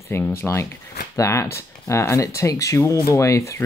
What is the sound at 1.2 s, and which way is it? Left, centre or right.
Speech, left.